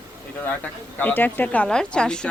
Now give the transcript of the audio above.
এটার আরেকটা কালার। এটা একটা কালার, 400।